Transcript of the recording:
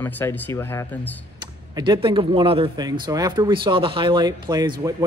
I'm excited to see what happens. I did think of one other thing. So after we saw the highlight plays, what